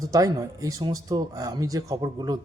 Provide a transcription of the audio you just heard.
তাই নয়, এই সমস্ত আমি যে খবরগুলো।